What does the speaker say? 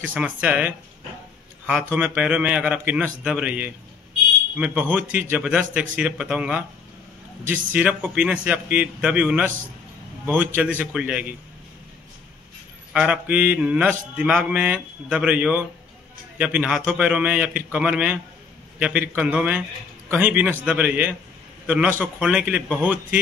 की समस्या है, हाथों में पैरों में अगर आपकी नस दब रही है, तो मैं बहुत ही ज़बरदस्त एक सिरप बताऊंगा, जिस सिरप को पीने से आपकी दबी हुई नस बहुत जल्दी से खुल जाएगी। अगर आपकी नस दिमाग में दब रही हो या फिर हाथों पैरों में या फिर कमर में या फिर कंधों में कहीं भी नस दब रही है, तो नस को खोलने के लिए बहुत ही।